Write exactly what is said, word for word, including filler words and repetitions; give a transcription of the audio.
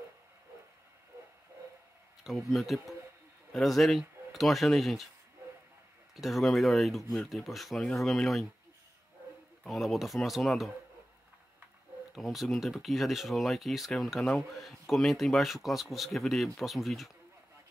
Acabou o primeiro tempo. Era zero, hein? O que estão achando aí, gente? Quem tá jogando melhor aí do primeiro tempo? Acho que o Flamengo tá jogando melhor, hein? Vamos dar botar formação nada, ó. Então vamos pro segundo tempo aqui. Já deixa o seu like aí, se inscreve no canal. E comenta aí embaixo o clássico que você quer ver no próximo vídeo.